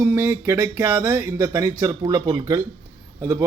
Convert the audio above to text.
கிடைக்காத இந்த தனிச்சிறப்புள்ள பொருட்கள். அதுபோல்.